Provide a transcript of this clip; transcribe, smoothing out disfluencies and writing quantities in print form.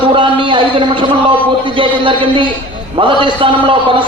దూరాన్ని 5 నిమిషముల్లో పూర్తి చేయడం జరిగింది. మొదటి స్థానంలో.